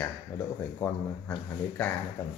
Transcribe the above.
nó đỡ phải con hai mấy k, nó tầm.